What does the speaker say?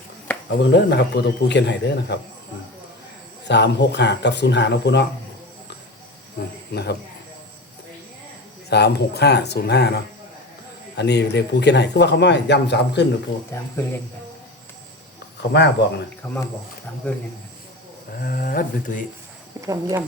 เอาเบิ่งเด้อนะครับ ปูตัวปูเขียนให้เด้อนะครับ 365 กับ 05 เนาะปูเนาะ นะครับ 365 05 เนาะ อันนี้เลขปูเขียนให้ คือว่าเขามาย้ำสามคืนเด้อปู สามคืนเรียงกัน เขามาบอกนะ เขามาบอกสามคืนเรียงกัน ไปตุ้ย ย้ำ